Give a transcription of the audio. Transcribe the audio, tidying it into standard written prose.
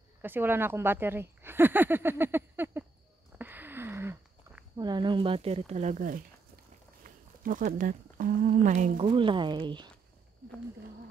Kasi wala na akong battery. Wala nang battery talaga eh. Look at that. Oh my gulay.